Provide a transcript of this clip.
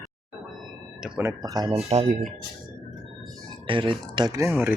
Ito po, nagpakanan tayo. Eh, red tag na yung red.